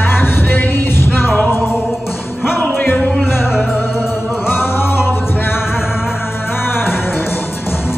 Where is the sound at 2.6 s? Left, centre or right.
Left.